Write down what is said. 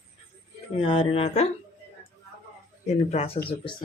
ఆరినాక దీన్ని ప్రాసెస్ చూపిస్తాను.